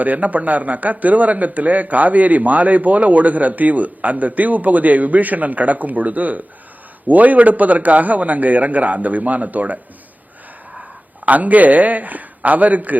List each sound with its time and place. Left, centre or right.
0.0 s a man's voice: right
11.3 s a man's voice: right